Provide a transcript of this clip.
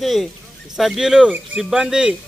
సభ్యులు, సిబ్బంది.